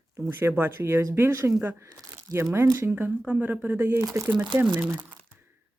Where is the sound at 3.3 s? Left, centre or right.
Right.